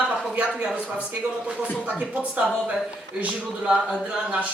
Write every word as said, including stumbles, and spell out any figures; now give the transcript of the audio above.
Mapa powiatu jarosławskiego, no to to są takie podstawowe źródła dla naszych.